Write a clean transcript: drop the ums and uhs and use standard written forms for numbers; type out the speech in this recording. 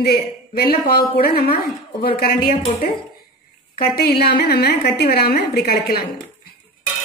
இந்த வெள்ளை பாவு கூட நம்ம ஒவ்வொரு கரண்டியாக போட்டு கட்டி இல்லாமல் நம்ம கட்டி வராமல் இப்படி கலக்கலாங்க.